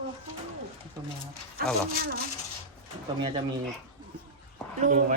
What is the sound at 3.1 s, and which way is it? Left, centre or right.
Speech, centre.